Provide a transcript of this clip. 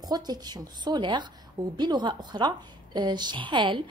Protection solaire، وبلغه أخرى شحال.